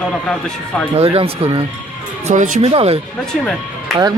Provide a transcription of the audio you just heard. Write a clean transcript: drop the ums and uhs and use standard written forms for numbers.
To naprawdę się chwali. Elegancko, nie? Co, lecimy dalej? Lecimy. A jak